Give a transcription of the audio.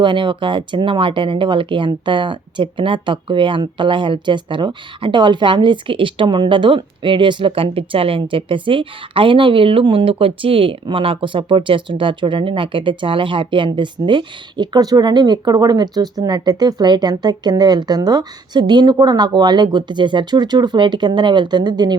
అనే ఒక చిన్న మాటేనండి. వాళ్ళకి ఎంత చెప్పినా తక్కువే, అంతలా హెల్ప్ చేస్తారు. అంటే వాళ్ళ ఫ్యామిలీస్కి ఇష్టం ఉండదు వీడియోస్లో కనిపించాలి అని చెప్పేసి, అయినా వీళ్ళు ముందుకొచ్చి నాకు సపోర్ట్ చేస్తుంటారు చూడండి. నాకైతే చాలా హ్యాపీ అనిపిస్తుంది. ఇక్కడ చూడండి, ఇక్కడ కూడా మీరు చూస్తున్నట్టయితే ఫ్లైట్ ఎంత కింద వెళ్తుందో. సో దీన్ని కూడా నాకు వాళ్ళే గుర్తు చేశారు, చూడు చూడు ఫ్లైట్ కిందనే వెళ్తుంది, దీన్ని.